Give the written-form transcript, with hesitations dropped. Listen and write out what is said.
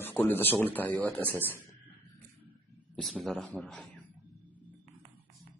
كل ده شغل تهيؤات أساسا. بسم الله الرحمن الرحيم.